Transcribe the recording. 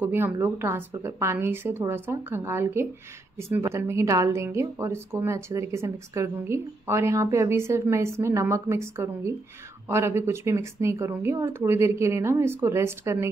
को भी हम लोग ट्रांसफ़र कर पानी से थोड़ा सा खंगाल के इसमें बर्तन में ही डाल देंगे और इसको मैं अच्छे तरीके से मिक्स कर दूंगी। और यहाँ पे अभी सिर्फ मैं इसमें नमक मिक्स करूँगी और अभी कुछ भी मिक्स नहीं करूँगी। और थोड़ी देर के लिए ना मैं इसको रेस्ट करने।